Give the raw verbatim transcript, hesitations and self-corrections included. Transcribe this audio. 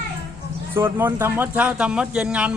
สวดมนต์ทำวัดเช้าทำวัดเย็นงาน